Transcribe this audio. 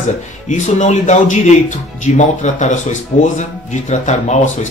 Isso não lhe dá o direito de maltratar a sua esposa, de tratar mal a sua